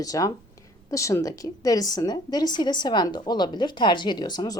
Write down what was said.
Dışındaki derisini, derisiyle seven de olabilir. Tercih ediyorsanız.